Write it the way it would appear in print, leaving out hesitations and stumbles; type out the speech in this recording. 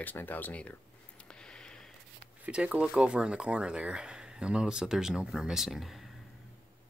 X9000 either. If you take a look over in the corner there, you'll notice that there's an opener missing.